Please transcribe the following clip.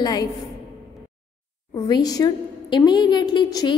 Life. We should immediately chase.